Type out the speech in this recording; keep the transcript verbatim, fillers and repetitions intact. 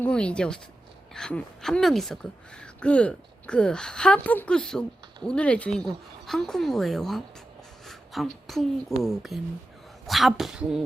주인공이 이제 한 한 명 있어. 그 그 그 하풍구 속 오늘의 주인공 황풍구예요. 황풍구, 황풍구 괴물, 화풍.